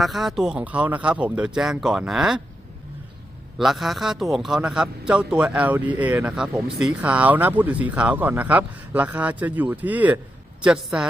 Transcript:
ค่าตัวของเขานะครับผมเดี๋ยวแจ้งก่อนนะ ราคาค่าตัวของเขานะครับ เจ้าตัว LDA นะครับผมสีขาวนะ พูดถึงสีขาวก่อนนะครับ ราคาจะอยู่ที่